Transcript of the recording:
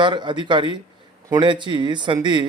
अधिकारी होण्याची संधी.